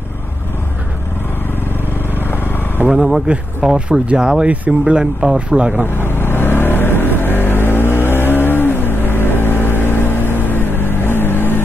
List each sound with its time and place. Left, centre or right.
2.1 s vehicle: left
2.9 s speech: centre
5.9 s vehicle: left